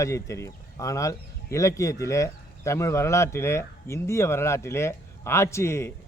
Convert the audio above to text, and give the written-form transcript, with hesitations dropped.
தெரியும். ஆனால் இலக்கியத்திலே, தமிழ் வரலாற்றிலே, இந்திய வரலாற்றிலே ஆட்சி